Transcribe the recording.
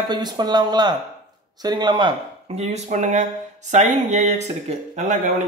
இப்போ யூஸ் பண்ணலாங்களா? சரிங்களாம்மா? இங்கே யூஸ் பண்ணுங்க. சைன் ஏஎக்ஸ் இருக்குது, நல்லா கவனிங்க.